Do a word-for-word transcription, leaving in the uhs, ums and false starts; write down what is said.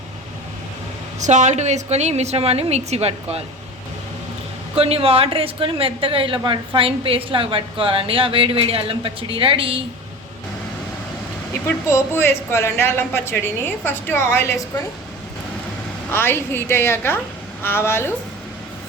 Salt వేసుకొని ఈ మిశ్రమాన్ని మిక్సీ పట్టుకోవాలి. కొన్ని వాటర్ వేసుకొని మెత్తగా ఇలా ఫైన్ పేస్ట్ లాగా పట్టుకోవాలండి. ఆ వేడి వేడి అల్లం పచ్చడి రెడీ. ఇప్పుడు పోపు వేసుకోవాలండి అల్లం పచ్చడిని. ఫస్ట్ ఆయిల్ వేసుకొని, ఆయిల్ హీట్ అయ్యాక ఆవాలు.